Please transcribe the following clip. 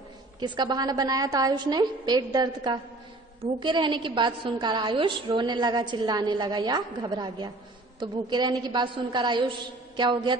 किसका बहाना बनाया था आयुष ने? पेट दर्द का। भूखे रहने की बात सुनकर आयुष रोने लगा, चिल्लाने लगा या घबरा गया। तो भूखे रहने की बात सुनकर आयुष क्या हो गया?